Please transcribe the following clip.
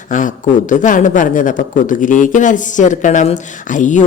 ആ കൊതുകാണ് പറഞ്ഞത്. അപ്പൊ കൊതുകിലേക്ക് വരച്ചു ചേർക്കണം. അയ്യോ.